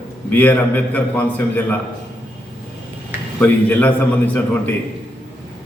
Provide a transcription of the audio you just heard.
BR Ambedkar Konaseema జిల్లా, మరి ఈ జిల్లాకు సంబంధించినటువంటి